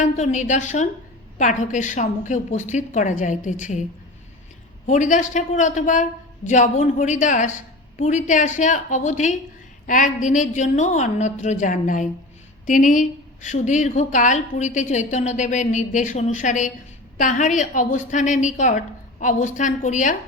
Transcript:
নিদর্শন পাঠকের সম্মুখে উপস্থিত করা যাইতেছে। হরিদাস ঠাকুর অথবা যবন হরিদাস পুরীতে আসিয়া অবধি একদিনের জন্য অন্যত্র যান নাই। তিনি সুদীর্ঘকাল পুরীতে চৈতন্যদেবের নির্দেশ অনুসারে তাহারই অবস্থানের নিকট অবস্থান করিয়া।